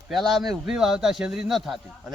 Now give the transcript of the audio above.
પહેલાં અમે ઊભી વાવતા, સેલરી ન થતી.